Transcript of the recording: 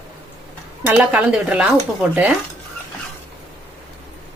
நல்லா கலந்து விட்டுறலாம் உப்பு போட்டு.